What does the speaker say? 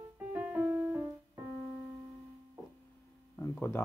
Încă o dată.